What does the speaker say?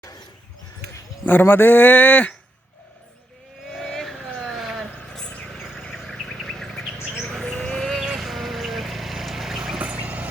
नर्मदे.